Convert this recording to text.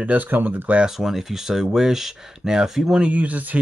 It does come with a glass one if you so wish. Now, if you want to use this